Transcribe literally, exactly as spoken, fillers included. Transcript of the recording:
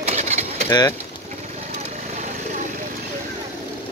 ഏ?